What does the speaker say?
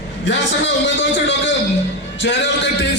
या सगळ्या उमेदवाराच्या डोक्यावर, चेहऱ्यावर काही टेन्शन.